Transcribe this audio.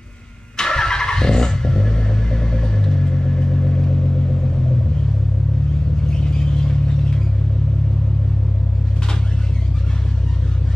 (no speech)